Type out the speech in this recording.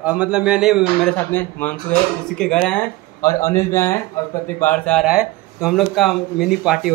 और मतलब मैं नहीं, मेरे साथ में मानसू है, उसी के घर आए हैं और अनिल भी आए हैं और प्रतीक बाहर से आ रहा है। तो हम लोग का मिनी पार्टी।